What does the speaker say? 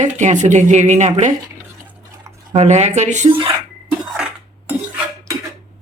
ત્યાં સુધી ગ્રેવીને આપણે હલાયા કરીશું.